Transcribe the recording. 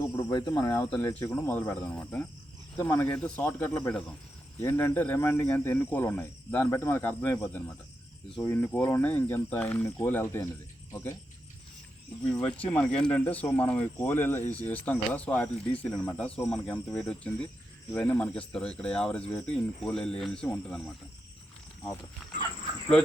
ఇప్పుడు అయితే మనం ఏమవుతాం లేట్ చేయకుండా మొదలు పెడదాం అనమాట. అయితే మనకైతే షార్ట్ కట్లో పెడదాం. ఏంటంటే రిమైండింగ్ ఎంత ఎన్ని కోళ్ళు ఉన్నాయి దాన్ని బట్టి మనకు అర్థమైపోద్ది అనమాట. సో ఇన్ని కోళ్ళు ఉన్నాయి, ఇంకెంత ఇన్ని కోళ్ళు వెళ్తాయి అనేది. ఓకే, ఇప్పుడు ఇవి వచ్చి మనకి ఏంటంటే సో మనం ఈ కోళ్ళు ఇస్తాం కదా, సో వాటి డీసీలు అనమాట. సో మనకి ఎంత వెయిట్ వచ్చింది ఇవన్నీ మనకి ఇస్తారు. ఇక్కడ యావరేజ్ వెయిట్ ఇన్ని కోళ్ళు వెళ్ళి అనేసి ఉంటుంది అనమాట. ఇప్పుడు.